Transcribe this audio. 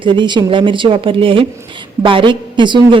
घेतलेली शिमला मिरची वापरली आहे. बारीक किसून.